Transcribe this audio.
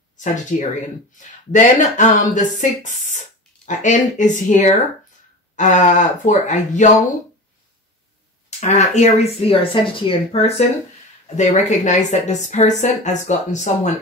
Sagittarian. Then the sixth end is here for a young Aries, Leo, or Sagittarian person. They recognize that this person has gotten someone.